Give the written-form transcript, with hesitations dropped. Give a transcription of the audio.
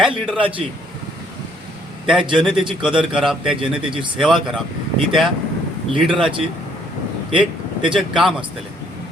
त्या लिडराची, त्या जनतेची कदर करप, त्या जनतेची सेवा करप ही त्या लिडराची एक तेचें काम आसतलें.